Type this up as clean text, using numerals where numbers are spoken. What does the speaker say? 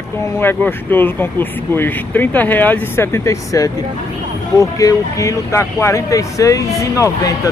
Como é gostoso com cuscuz, R$ 30,77, porque o quilo tá R$ 46,90.